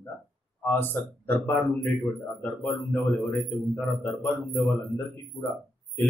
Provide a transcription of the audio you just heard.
ఆ దర్బార్లు ఉండేటువంటి ఆ దర్బార్లు ఉండే వాళ్ళు ఎవరైతే ఉంటారో ఆ దర్బార్లు ఉండే వాళ్ళందరికీ కూడా.